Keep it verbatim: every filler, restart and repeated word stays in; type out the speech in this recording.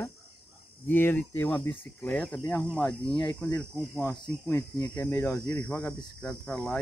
De ele ter uma bicicleta bem arrumadinha, aí quando ele compra uma cinquentinha que é melhorzinha, ele joga a bicicleta para lá.